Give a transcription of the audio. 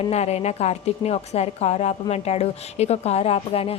నారాయణ కార్తీక్ని ఒకసారి కారు ఆపమంటాడు. ఇక కారు ఆపగానే.